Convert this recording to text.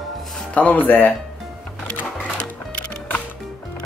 頼むぜ。